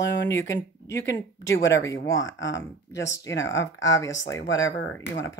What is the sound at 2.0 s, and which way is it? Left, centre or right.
Speech, left.